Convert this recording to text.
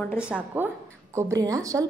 ಸಾಕು. ಕೊಬ್ಬರಿನ ಸ್ವಲ್ಪ.